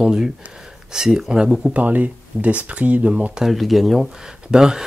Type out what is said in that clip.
C'est, on a beaucoup parlé d'esprit, de mental de gagnant. Ben,